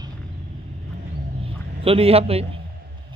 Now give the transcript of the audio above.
เครื่องดีครับตัวนี้